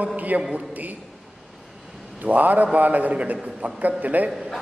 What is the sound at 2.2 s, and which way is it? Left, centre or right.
A man's voice, right.